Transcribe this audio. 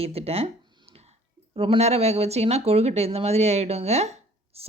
சேர்த்துட்டேன். ரொம்ப நேரம் வேக வச்சிங்கன்னா கொழுக்கட்டை இந்த மாதிரி ஆகிடுங்க.